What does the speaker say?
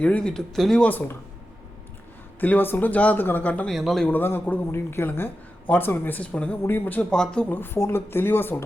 எழுதிட்டு தெளிவாக சொல்கிறேன். ஜாதகத்துக்கான கட்டணம் என்னால் இவ்வளோ தாங்க கொடுக்க முடியும்னு கேளுங்க. வாட்ஸ்அப்பில் மெசேஜ் பண்ணுங்கள். முடியும் பட்சத்தை பார்த்து உங்களுக்கு ஃபோனில் தெளிவாக சொல்கிறேன்.